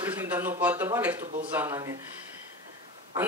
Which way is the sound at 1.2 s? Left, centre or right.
Right.